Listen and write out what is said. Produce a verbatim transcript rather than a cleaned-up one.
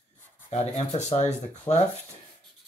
Got to emphasize the cleft.